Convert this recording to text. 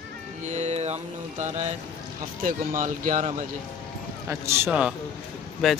ये हमने उतारा है हफ्ते को माल 11 बजे। अच्छा।